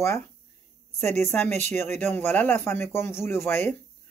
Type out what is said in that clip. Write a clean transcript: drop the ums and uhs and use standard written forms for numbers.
C'est de ça, mes chéris. Donc voilà la famille, comme vous le voyez.